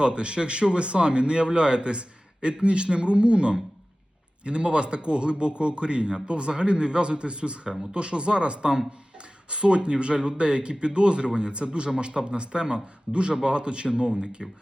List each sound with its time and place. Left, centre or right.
0.0 s a man's voice: right
14.4 s speech: centre